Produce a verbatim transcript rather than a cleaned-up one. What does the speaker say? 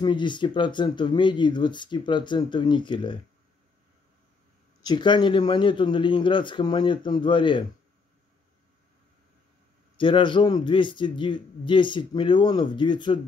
восьмидесяти процентов меди и двадцати процентов никеля. Чеканили монету на Ленинградском монетном дворе. Тиражом двести десять миллионов девятьсот.